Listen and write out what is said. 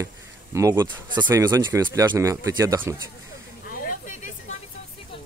Могут со своими зонтиками, с пляжными прийти отдохнуть.